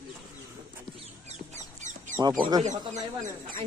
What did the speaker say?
માં પગે.